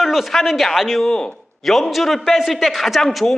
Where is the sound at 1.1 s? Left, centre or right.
Centre.